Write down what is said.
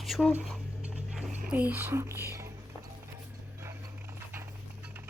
Çok değişik.